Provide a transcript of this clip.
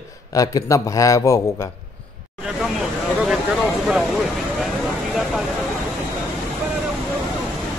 कितना भयावह होगा।